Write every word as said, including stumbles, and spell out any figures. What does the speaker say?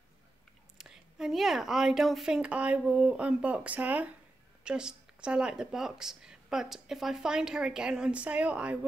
And yeah, I don't think I will unbox her, just 'cause I like the box. But if I find her again on sale, I will.